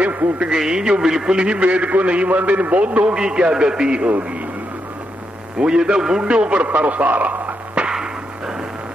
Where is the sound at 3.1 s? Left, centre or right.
Right.